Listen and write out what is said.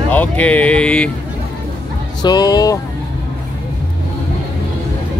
Okay. So,